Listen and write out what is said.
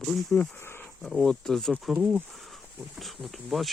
Брунькою. От за кору, от ми тут бачимо.